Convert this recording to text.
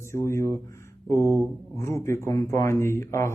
Працюю у групі компаній.